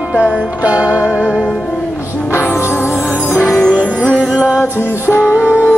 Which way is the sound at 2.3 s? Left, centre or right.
Left.